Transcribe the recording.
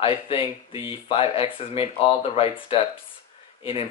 I think the 5X has made all the right steps in